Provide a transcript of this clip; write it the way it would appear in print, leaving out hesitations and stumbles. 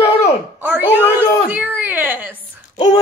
Hold on. Are you serious? Oh my.